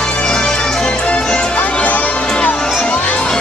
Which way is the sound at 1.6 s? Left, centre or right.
Left.